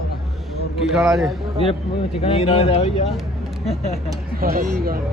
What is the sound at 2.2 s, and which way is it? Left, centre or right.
Speech, centre.